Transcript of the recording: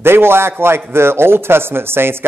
They will act like the Old Testament saints.